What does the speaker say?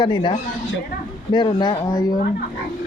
Kanina? Meron na, ayun.